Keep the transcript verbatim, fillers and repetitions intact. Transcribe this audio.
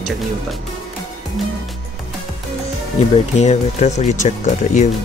Check नहीं होता। ये बैठी हैं वेट्रेस और ये चेक कर रही है। ये।